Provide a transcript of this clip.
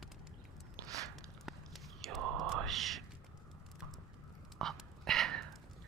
よーし。あ。